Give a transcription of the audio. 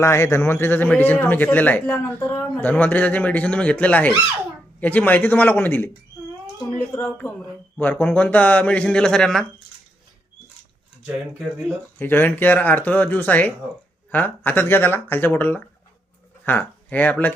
आहे धन्वंतरीचं जे मेडिसिन तुम्ही घेतलेलं आहे, घेतल्यानंतर धन्वंतरीचं जे मेडिसिन तुम्ही घेतलेलं आहे, याची माहिती तुम्हाला कोणी दिली? पुंडलिकराव ठोंबरे. बरं, कोणकोणतं मेडिसिन दिलं सर यांना? जॉईंट केअर दिलं. हे joint care ortho juice आहे. हो. हां, हातात घ्या त्याला, खालच्या बॉटलला. हां, हे आपलं.